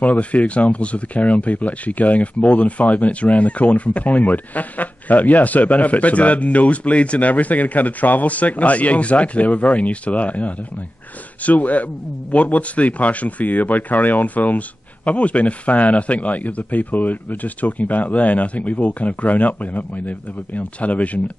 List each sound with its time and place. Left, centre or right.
0.0 s speech: left